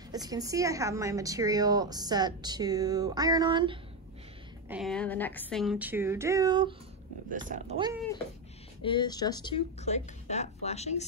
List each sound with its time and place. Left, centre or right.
0.1 s a woman's voice: centre
4.6 s speech: centre
7.2 s speech: right
8.8 s speech: centre